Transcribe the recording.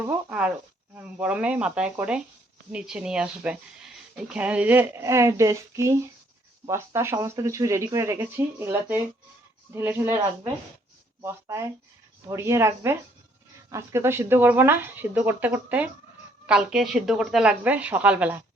আর বড় মেয়ে মাথায় করে নিচে নিয়ে আসবে। এখানে যে ডেস্কি, বস্তা সমস্ত কিছু রেডি করে রেখেছি, এগুলাতে ঢেলে ঢেলে রাখবে, বস্তায় ভরিয়ে রাখবে। আজকে তো সিদ্ধ করবো না, সিদ্ধ করতে করতে কালকে সিদ্ধ করতে লাগবে সকালবেলা।